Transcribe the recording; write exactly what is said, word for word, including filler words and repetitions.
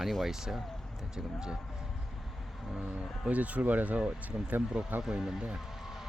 많이 와 있어요. 근데 지금 이제 어, 어제 출발해서 지금 덴버로 가고 있는데.